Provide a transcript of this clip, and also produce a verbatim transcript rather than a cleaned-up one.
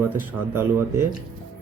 ভাতের স্বাদ আলু ভাতে।